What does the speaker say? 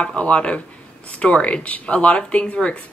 A lot of storage. A lot of things were